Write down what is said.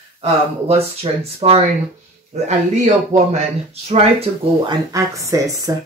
was transpiring. A Leo woman tried to go and access.